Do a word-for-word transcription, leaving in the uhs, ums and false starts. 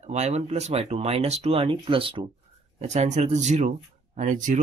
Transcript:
Y one plus y two minus two आणि plus two याचा answer येतो zero आणि झिरो.